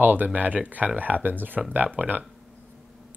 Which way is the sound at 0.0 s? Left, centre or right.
Right.